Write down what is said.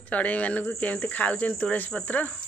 ଚଢ଼େଇମାନଙ୍କୁ କେମିତି ଖାଉଛନ୍ତି ତୁଳସୀ ପତ୍ର।